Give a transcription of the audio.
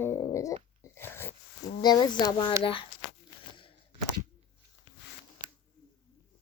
Deme zamanı.